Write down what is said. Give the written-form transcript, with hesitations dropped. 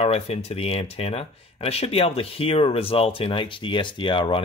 RF into the antenna, and I should be able to hear a result in HDSDR right